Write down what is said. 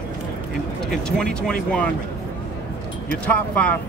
In 2021, your top five.